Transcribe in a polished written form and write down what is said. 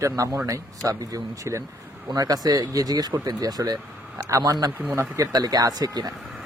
নাম মনে নাই, সাহাবী যে উনি ছিলেন, ওনার কাছে গিয়ে জিজ্ঞেস করতেন যে আসলে আমার নাম কি মুনাফিকের তালিকায় আছে কিনা।